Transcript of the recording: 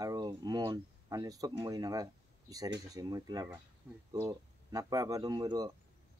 Aro Mon khan sob moi enaka bisari saise moi ekla para. To napa para to moi to.